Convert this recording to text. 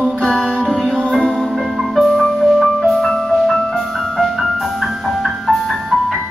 がるよ。